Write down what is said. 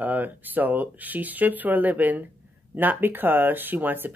So she strips for a living, not because she wants to